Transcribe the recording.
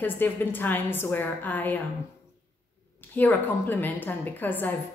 Because there have been times where I hear a compliment, and because I've